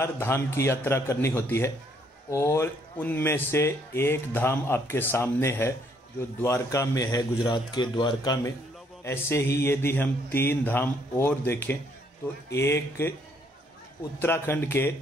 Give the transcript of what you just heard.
धाम की यात्रा करनी होती है और उनमें से एक धाम आपके सामने है जो द्वारका में है, गुजरात के द्वारका में। ऐसे ही यदि हम 3 धाम और देखें तो एक उत्तराखंड के।